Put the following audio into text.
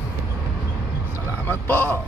Salamat po.